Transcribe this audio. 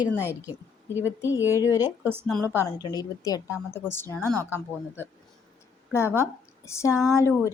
ഇരുന്നായിരിക്കും. 27 വരെ ക്വസ്റ്റ്യൻ നമ്മൾ പറഞ്ഞിട്ടുണ്ട്. 28-ാമത്തെ ക്വസ്റ്റ്യനാണ് നോക്കാൻ പോകുന്നത്. പ്ലവം ശാലൂരം.